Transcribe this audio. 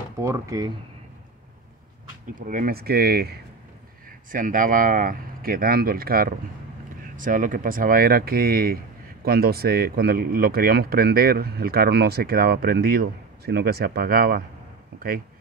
Porque el problema es que se andaba quedando el carro. O sea, lo que pasaba era que cuando lo queríamos prender, el carro no se quedaba prendido, sino que se apagaba, ¿ok?